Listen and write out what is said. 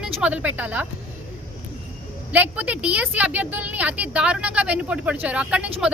నుంచి మొదలు పెట్టాలా? లేకపోతే డిఎస్సి అభ్యర్థుల్ని అతి దారుణంగా వెన్నుపోటు పొడిచారు, అక్కడి నుంచి మొదలు.